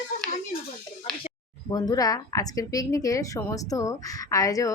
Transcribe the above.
বন্ধুরা, আজকের পিকনিকের সমস্ত আয়োজন।